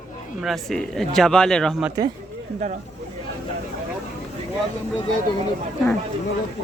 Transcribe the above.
আমরা আছি জাবালে রহমতে। দাঁড়াও। হ্যাঁ।